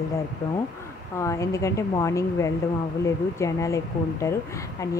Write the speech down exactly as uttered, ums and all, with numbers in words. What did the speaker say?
బయలుదేరిపోయాము. ఎందుకంటే మార్నింగ్ వెళ్ళడం అవ్వలేదు, జనాలు ఎక్కువ ఉంటారు అని.